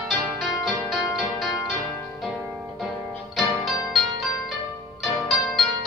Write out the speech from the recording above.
(no speech)